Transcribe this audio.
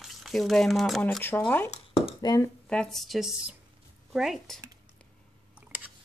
Feel they might want to try, then that's just great.